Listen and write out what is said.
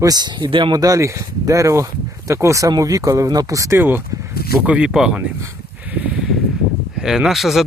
Ось ідемо далі. Дерево такого самого віку, але воно пустило бокові пагони. Наша